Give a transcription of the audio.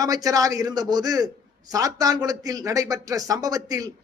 முதலமைச்சராக இருந்தபோது சாத்தான்குளத்தில் நடைபெற்ற சம்பவத்தில்